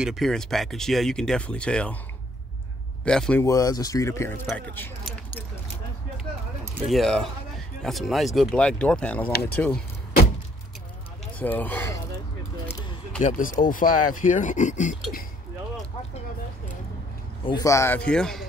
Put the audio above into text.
Appearance package. Yeah, you can definitely tell. Definitely was a street appearance package. But yeah, got some nice good black door panels on it too. So, yep, this 05 here. 05 here.